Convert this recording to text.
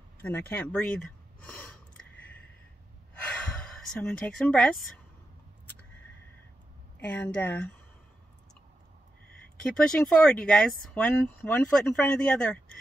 And I can't breathe. So I'm gonna take some breaths and keep pushing forward, you guys. One foot in front of the other.